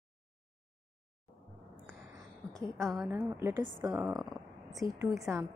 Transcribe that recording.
Okay, now let us see two examples.